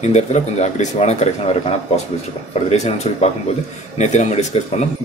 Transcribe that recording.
இந்த இடத்துல கொஞ்சம் அக்ரெசிவான கரெக்ஷன் வரக்கான பாசிபிலிட்டி இருக்கும். For reason சொல்லி பார்க்கும்போது நேற்று நம்ம டிஸ்கஸ் பண்ணோம்.